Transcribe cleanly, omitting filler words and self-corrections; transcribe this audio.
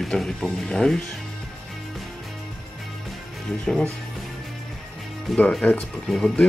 Віталій, помиляюсь. Здесь у нас. Да, експортний годинник.